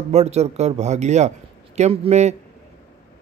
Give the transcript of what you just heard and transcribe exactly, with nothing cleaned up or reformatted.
बढ़ चढ़कर भाग लिया। कैंप में।